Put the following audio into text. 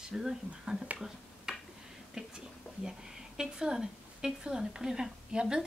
Sveder jo meget godt. Det, ja. Ikke fødderne. Ikke fødderne. Prøv lige her. Jeg ved.